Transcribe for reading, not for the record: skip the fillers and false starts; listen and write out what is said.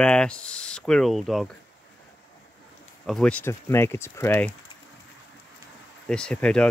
Rare squirrel dog of which to make its prey. This hippo dog.